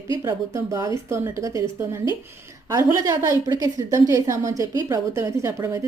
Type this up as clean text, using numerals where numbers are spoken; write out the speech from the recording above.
ప్రభుత్వం భావిస్తున్నట్టుగా తెలుస్తోందండి. అర్హుల జాబితా ఇప్పటికే సిద్ధం చేశామని చెప్పి ప్రభుత్వం అయితే చెప్పడం అయితే.